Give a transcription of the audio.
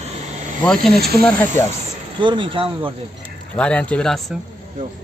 Bu aka necha pul narx aytyapsiz? 4000 kami bor dedi. Variantga berasizmi? Yo'q.